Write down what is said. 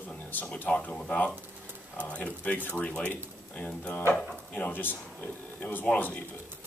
And it's something we talked to him about. Hit a big three late, and just it was one of those.